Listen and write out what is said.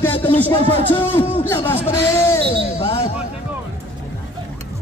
Get the loose ball for two. Labas pa rin. But